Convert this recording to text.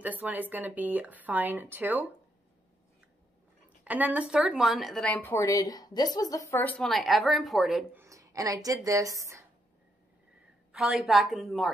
This one is going to be fine too. And then the third one that I imported, this was the first one I ever imported, and I did this probably back in March.